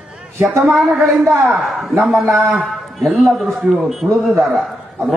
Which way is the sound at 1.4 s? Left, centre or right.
Centre.